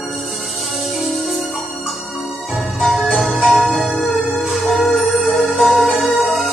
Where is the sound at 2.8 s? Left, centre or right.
Centre.